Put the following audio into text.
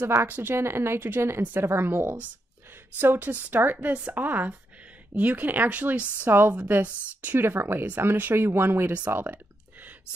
Of oxygen and nitrogen instead of our moles. So to start this off, you can actually solve this two different ways. I'm going to show you one way to solve it.